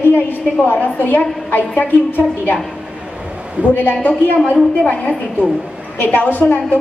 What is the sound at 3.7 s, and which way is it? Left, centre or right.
A woman's voice, left.